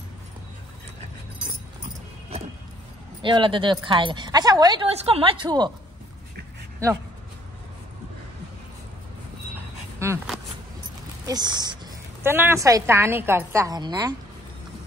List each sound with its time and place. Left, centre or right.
2.3 s vehicle: right
3.2 s a woman's voice: centre
9.9 s a woman's voice: centre